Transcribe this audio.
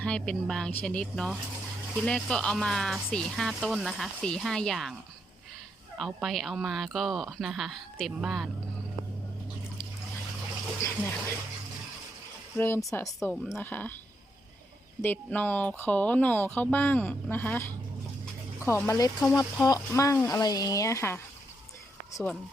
ให้เป็นบางชนิดเนาะทีแรกก็เอามา4-5ต้นนะคะ4-5อย่าง เอาไปเอามาก็นะคะ เต็มบ้าน นะคะ เริ่มสะสมนะคะ เด็ดหน่อขอหน่อเขาบ้างนะคะ ขอเมล็ดเขามาเพาะมั่งอะไรอย่างเงี้ยค่ะ ส่วน